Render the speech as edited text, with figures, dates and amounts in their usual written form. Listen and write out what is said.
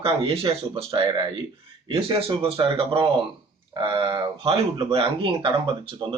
Asia super star ஆகி, Asia super ஸ்டாருக்கு அப்புறம் ஹாலிவுட்ல போய் அங்கேயும் தடம் பதிச்சது வந்து.